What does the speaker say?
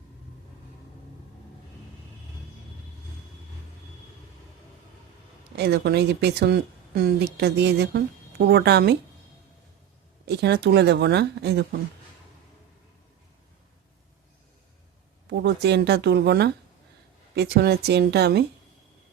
এই দেখুন, এই যে পেছন দিকটা দিয়ে দেখুন পুরোটা আমি এখানে তুলে দেব না। এই দেখুন, পুরো চেনটা তুলব না, পেছনের চেনটা আমি।